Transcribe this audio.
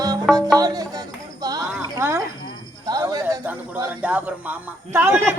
தவளை எடுத்தாந்து கொடுக்குறேன் டாபர் மாமா. தவளை.